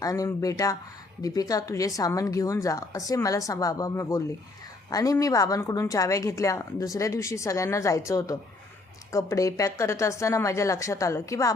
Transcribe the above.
आणि बेटा दीपिका, तुझे सामान घेऊन जा, असे मला बाबा बोलले आणि मी बाबांकडून चाव्या घेतल्या. दुसऱ्या दिवशी सगळ्यांना जायचं होतं. कपडे पॅक करत असताना माझ्या लक्षात आलं की बाबा.